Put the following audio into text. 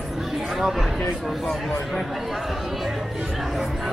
How about a cake or something like that?